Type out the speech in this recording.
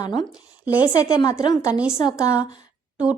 Lay's అయితే మాత్రం కనీసం ఒక 2